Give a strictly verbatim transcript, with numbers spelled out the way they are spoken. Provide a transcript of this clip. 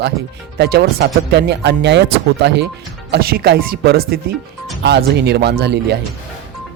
आहे, त्याच्यावर सातत्याने अन्यायच होत आहे, अशी काहीशी परिस्थिती आजही निर्माण झालेली आहे.